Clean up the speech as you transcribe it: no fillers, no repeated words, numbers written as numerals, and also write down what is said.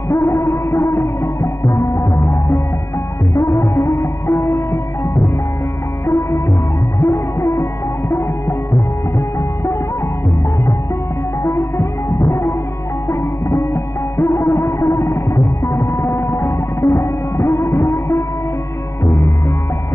(no speech)